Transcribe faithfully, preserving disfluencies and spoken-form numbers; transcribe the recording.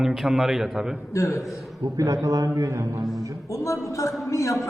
İmkanlarıyla tabii. Evet. Bu plakaların bir önemi var mı hocam? Onlar bu takvimin yaprak.